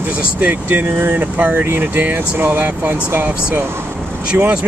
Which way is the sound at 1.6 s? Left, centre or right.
Right.